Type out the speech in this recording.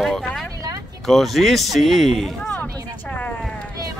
Così sì. No, così c'è.